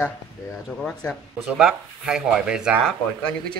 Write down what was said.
Để cho các bác xem. Một số bác hay hỏi về giá của các những cái chiếc.